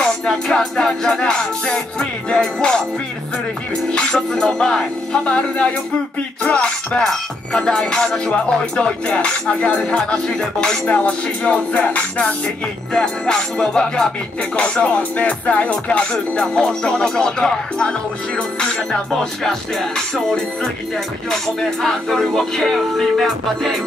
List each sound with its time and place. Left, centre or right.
0.0 s music: centre
3.9 s music: centre
12.9 s music: centre